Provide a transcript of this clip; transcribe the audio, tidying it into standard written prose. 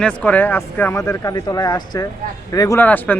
করে আজকে আমাদের কালীতলায় আসছে, রেগুলার আসবেন।